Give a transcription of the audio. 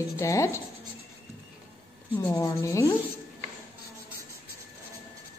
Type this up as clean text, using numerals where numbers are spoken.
That morning.